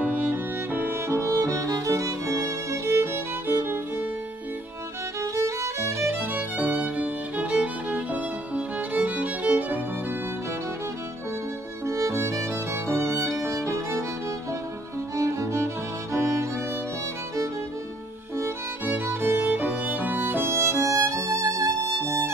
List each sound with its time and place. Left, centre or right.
0.0 s music: right
1.0 s music: right
5.2 s music: right
6.1 s music: right
11.8 s music: right
13.5 s violin: right
15.1 s music: right
18.9 s music: right
20.4 s music: right